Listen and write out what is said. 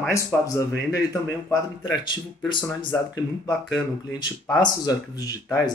Mais quadros à venda e também um quadro interativo personalizado que é muito bacana. O cliente passa os arquivos digitais.